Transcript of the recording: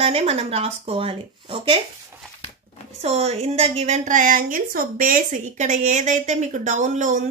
మనం రాసుకోవాలి. Okay, so in the given triangle, so base ఇక్కడ ఏదైతే మీకు డౌన్లో ఉందో.